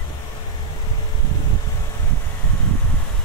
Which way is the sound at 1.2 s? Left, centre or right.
Right.